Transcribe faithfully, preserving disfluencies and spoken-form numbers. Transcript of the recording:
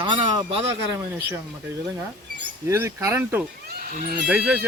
చాలా బాధాకరమైన విషయం అనమాట. ఈ విధంగా ఏది కరెంటు దయచేసి.